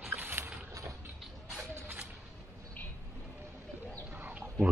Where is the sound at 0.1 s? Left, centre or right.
Right.